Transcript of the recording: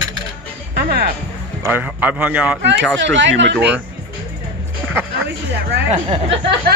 I'm up. I've hung out in Castro's humidor. I always do that, right?